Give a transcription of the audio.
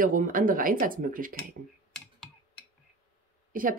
Wiederum andere Einsatzmöglichkeiten. Ich habe